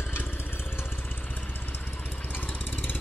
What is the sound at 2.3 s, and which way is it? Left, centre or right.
Vehicle, left.